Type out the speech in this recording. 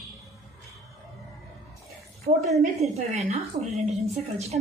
போட்டதுமே திருப்ப வேணாம். ஒரு 2 நிமிஷம் கழிச்சுட்டு.